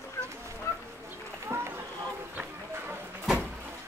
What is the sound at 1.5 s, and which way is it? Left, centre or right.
Run, right.